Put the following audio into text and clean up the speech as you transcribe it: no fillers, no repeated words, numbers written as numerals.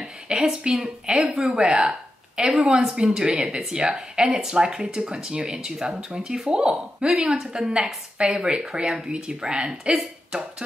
It has been everywhere. Everyone's been doing it this year, and it's likely to continue in 2024. Moving on to the next favorite Korean beauty brand is Dr.